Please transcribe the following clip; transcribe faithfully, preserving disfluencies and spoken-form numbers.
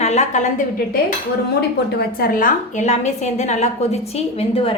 நல்லா கலந்து விட்டுட்டு ஒரு மூடி போட்டு வச்சிடலாம். எல்லாமே சேர்ந்து நல்லா கொதித்து வெந்து வர.